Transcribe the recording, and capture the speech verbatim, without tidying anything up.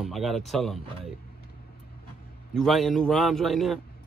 I gotta tell him, like, you writing new rhymes right now?